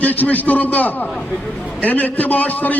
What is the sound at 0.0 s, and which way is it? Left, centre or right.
A man's voice, left.